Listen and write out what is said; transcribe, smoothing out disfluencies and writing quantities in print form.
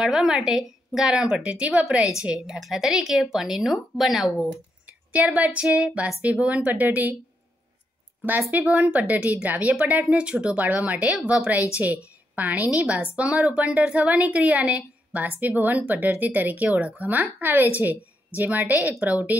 પાડવા માટે ગારણ પદ્ધતિ વપરાય છે. દાખલા તરીકે પનીરનું બનાવવું. ત્યારબાદ છે બાષ્પીભવન પદ્ધતિ. બાષ્પીભવન પદ્ધતિ દ્રાવ્ય પદાર્થને છૂટો પાડવા માટે વપરાય છે. પાણીની બાષ્પમાં રૂપાંતર થવાની ક્રિયાને બાષ્પીભવન પદ્ધતિ તરીકે ઓળખવામાં આવે છે, જે માટે એક પ્રવૃત્તિ.